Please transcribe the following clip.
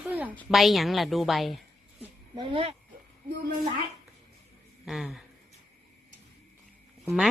ใบหยังล่ะดูใบ ใบนี้ ดูมันไหน มา